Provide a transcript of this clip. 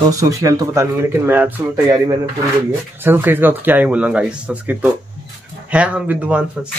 तो सोशल तो पता नहीं है, लेकिन मैथ्स में तैयारी मैंने पूरी करी है। संस्कृत का तो क्या ही बोलना गाइस, संस्कृत तो है हम विद्वान।